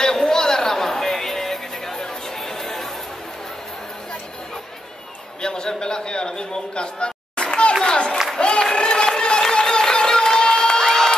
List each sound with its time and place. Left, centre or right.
0.0 s music: left
5.4 s a sound: left
8.4 s applause: left
8.7 s run: left
9.5 s crowd: left